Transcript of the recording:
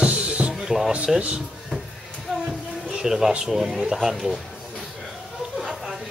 Glasses. Should have asked for one with a handle.